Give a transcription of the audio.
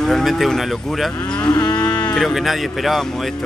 Realmente es una locura. Creo que nadie esperábamos esto.